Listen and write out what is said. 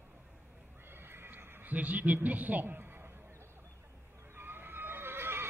Il s'agit de Pur Sang.